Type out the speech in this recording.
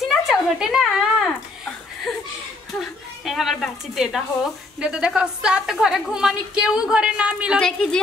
ना चाउर हटे ना। ए हमर बाची दे दा हो, दे तो। देखो, सात घरे घुमानी, केहू घरे ना मिलल। देखी जी।